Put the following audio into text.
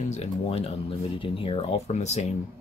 And one unlimited in here, all from the same